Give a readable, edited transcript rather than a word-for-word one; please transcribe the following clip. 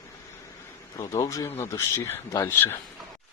Продовжуємо на дощі далі.